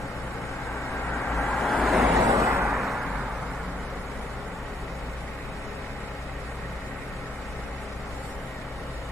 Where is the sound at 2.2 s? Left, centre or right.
Right.